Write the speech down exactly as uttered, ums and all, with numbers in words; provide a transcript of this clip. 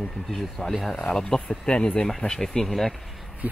ممكن تجلسوا عليها. على الضفة الثانية زي ما إحنا شايفين هناك في.